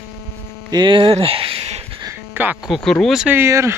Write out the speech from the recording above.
Ir ką, kukurūzai ir.